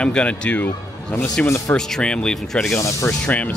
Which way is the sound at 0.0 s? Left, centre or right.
Centre.